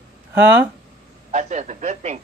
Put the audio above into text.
Huh? I said it's a good thing.